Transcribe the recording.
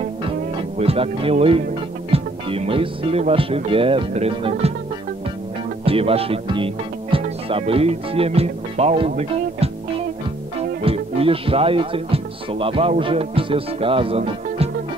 Вы так милы, и мысли ваши ветрены, и ваши дни событиями полны. Вы уезжаете, слова уже все сказаны.